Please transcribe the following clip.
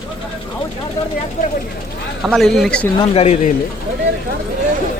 ಆಮೇಲೆ ಇಲ್ಲಿ ನೆಕ್ಸ್ಟ್ ಇನ್ನೊಂದು ಗಾಡಿ ಇದೆ ಇಲ್ಲಿ.